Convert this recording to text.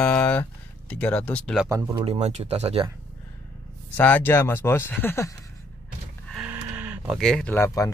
385 juta saja. Saja Mas Bos. Oke, 8.